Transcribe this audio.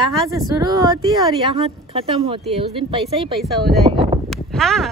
यहाँ से शुरू होती है और यहाँ खत्म होती है। उस दिन पैसा ही पैसा हो जाएगा। हाँ।